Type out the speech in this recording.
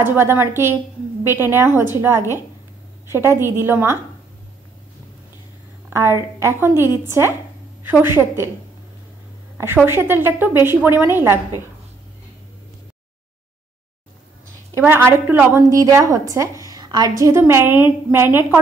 কাজু বাদাম আর কি বেটে নেওয়া হয়েছিল আগে, সেটা দিয়ে দিল মা। আর এখন দিয়ে দিচ্ছে সর্ষের তেল। আর সর্ষের তেলটা একটু বেশি পরিমাণেই লাগবে। এবার আরেকটু লবণ দিয়ে দেওয়া হচ্ছে। আর যেহেতু ম্যারিনেট।